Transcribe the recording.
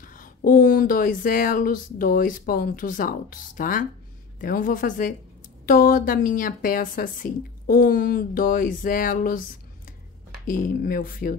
1, 2 elos, 2 pontos altos, tá? Então, eu vou fazer toda a minha peça assim. 1, 2 elos e meu fio.